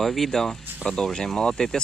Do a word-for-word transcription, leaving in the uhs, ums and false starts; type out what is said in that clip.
Відео. Продовжуємо молотити.